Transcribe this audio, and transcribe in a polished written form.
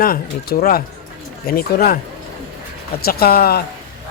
Na, itsura. Ganito na. At saka